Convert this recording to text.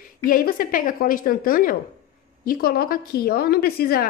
E aí você pega a cola instantânea, ó, e coloca aqui, ó. Não precisa.